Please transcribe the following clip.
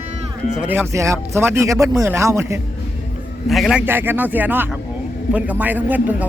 สวัสดีครับเสี่ยครับ สวัสดีกันเบิดมือแล้วมื้อนี้ ให้กำลังใจกันเนาะเสี่ยเนาะ ครับผม เพิ่นกับไม้ทั้งเบิดเพิ่นกับ